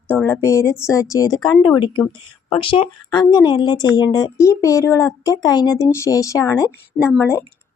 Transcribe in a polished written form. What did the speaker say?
അർത്ഥമുള്ള പേര് സെർച്ച് ചെയ്ത് കണ്ടുപിടിക്കും. പക്ഷേ അങ്ങനെയല്ല ചെയ്യേണ്ടത്. ഈ പേരുകളൊക്കെ കഴിഞ്ഞതിന് ശേഷമാണ് നമ്മൾ.